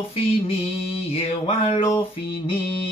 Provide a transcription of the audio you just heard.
Fini, ye walo fini.